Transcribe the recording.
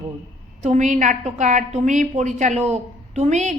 তুমি নাট্যকার, তুমি পরিচালক, তুমি।